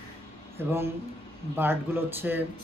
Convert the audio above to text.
এবং বার্ডগুলো হচ্ছে।